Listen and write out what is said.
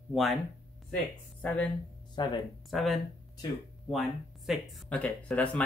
1 6 7 7 7 2 1 6. Okay, so that's my